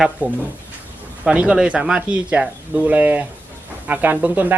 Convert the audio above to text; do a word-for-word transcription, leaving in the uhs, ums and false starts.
ครับผม ตอนนี้ก็เลยสามารถที่จะดูแล อาการเบื้องต้นได้